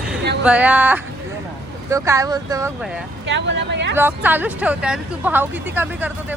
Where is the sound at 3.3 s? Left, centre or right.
Right.